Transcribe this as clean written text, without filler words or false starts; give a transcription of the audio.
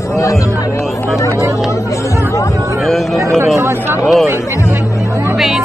Vay vay benim oğlum. Mezunlar olmuş. Vay. Uğur Bey'in.